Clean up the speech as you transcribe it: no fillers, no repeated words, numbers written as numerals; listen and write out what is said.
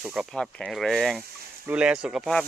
สุขภาพแข็งแรง ดูแลสุขภาพ